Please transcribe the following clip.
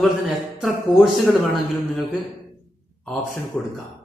അതുപോലെ തന്നെ എത്ര കോഴ്സുകൾ വേണമെങ്കിലും നിങ്ങൾക്ക് ഓപ്ഷൻ കൊടുക്കാം.